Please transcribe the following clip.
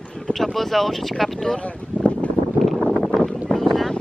Trzeba było założyć kaptur. Bluzę.